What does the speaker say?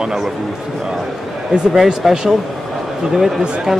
On our booth. Is it very special to do it this kind